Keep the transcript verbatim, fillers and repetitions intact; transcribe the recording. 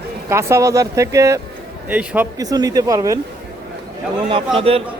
কাঁচা বাজার থেকে এই সব কিছু নিতে পারবেন এবং আপনাদের।